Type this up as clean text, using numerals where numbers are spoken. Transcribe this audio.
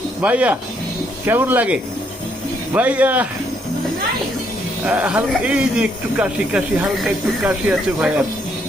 ভাইয়া কেমন লাগে ভাইয়া? হালকা এই যে একটু কাশি কাশি, হালকা একটু কাশি আছে ভাইয়া।